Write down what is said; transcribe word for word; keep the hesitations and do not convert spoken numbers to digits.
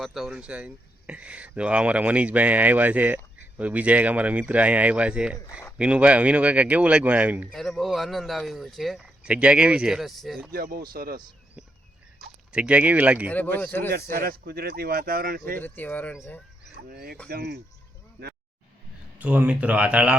વાતાવરણ છે અહીં. જો આ અમારા મનીષભાઈ અહીંયા આવ્યા છે, પછી બીજા એક અમારા મિત્ર અહીંયા આવ્યા છે. વિનુભાઈ, વિનુ કાકા, કેવું લાગ્યું અહીંયા આવીને? અરે, બહુ આનંદ આવ્યો છે. જગ્યા કેવી છે? સરસ છે. જગ્યા બહુ સરસ. જગ્યા કેવી લાગી? અરે, બહુ સરસ છે. સરસ કુદરતી વાતાવરણ છે. કુદરતી વાતાવરણ છે. અને એકદમ. જો મિત્રો, આ તળાવ.